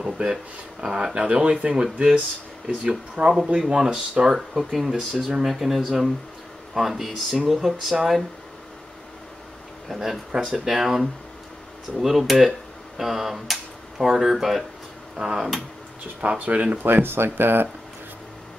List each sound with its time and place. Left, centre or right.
0.0 s speech: right
4.7 s speech: centre
9.8 s speech: centre
15.1 s speech: centre
16.2 s speech: right
16.7 s speech: right